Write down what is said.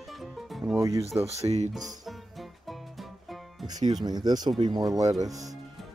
And we'll use those seeds. Excuse me, this will be more lettuce.